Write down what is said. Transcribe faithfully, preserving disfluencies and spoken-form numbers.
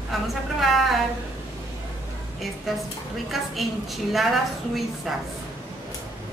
Vamos a probar estas ricas enchiladas suizas.